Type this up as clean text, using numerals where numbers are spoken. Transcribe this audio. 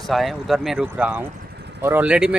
है, उधर मैं रुक रहा हूँ। और ऑलरेडी मैं।